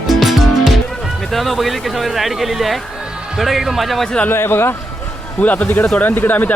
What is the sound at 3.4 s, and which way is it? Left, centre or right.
Music, centre.